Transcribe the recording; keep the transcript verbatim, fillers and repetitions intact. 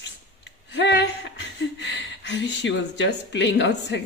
Hey, I wish he was just playing outside.